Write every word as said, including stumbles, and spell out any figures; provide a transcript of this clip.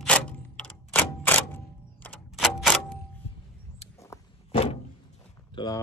Ta-da.